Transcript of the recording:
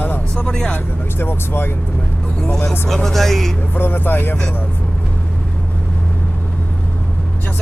Não. Só variar. Não, isto é Volkswagen também. O problema está aí. O problema está aí, é verdade. Já.